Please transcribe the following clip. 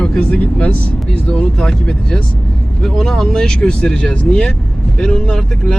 Çok hızlı gitmez. Biz de onu takip edeceğiz. Ve ona anlayış göstereceğiz. Niye? Ben onun artık